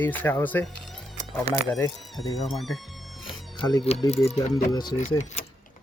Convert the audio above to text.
દિવસે આવશે આપણા ઘરે રહેવા માટે. ખાલી ગુડ્ડી 2-3 દિવસ રહેશે.